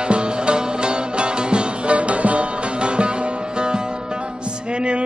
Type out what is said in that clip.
Senin.